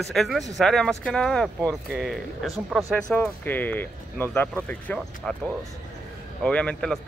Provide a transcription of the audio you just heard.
Es necesaria más que nada porque es un proceso que nos da protección a todos. Obviamente las